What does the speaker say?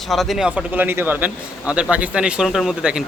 সারাদিন এই অফারগুলো নিতে পারবেন। আমাদের পাকিস্তানি শোরুমটার মধ্যে দেখেন।